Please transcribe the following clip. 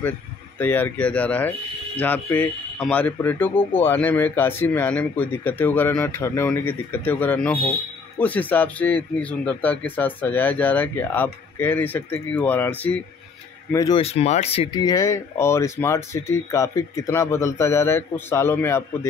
पे तैयार किया जा रहा है, जहाँ पे हमारे पर्यटकों को आने में, काशी में आने में कोई दिक्कतें वगैरह ना, ठहरने होने की दिक्कतें वगैरह न हो, उस हिसाब से इतनी सुंदरता के साथ सजाया जा रहा है कि आप कह नहीं सकते कि वाराणसी में जो स्मार्ट सिटी है और स्मार्ट सिटी काफ़ी कितना बदलता जा रहा है। कुछ सालों में आपको।